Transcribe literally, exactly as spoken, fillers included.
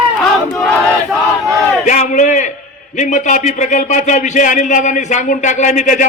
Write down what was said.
त्यामुळे निम्न तापी प्रकल्पाचा विषय अनिल दादांनी सांगून टाकला. मी त्याच्या.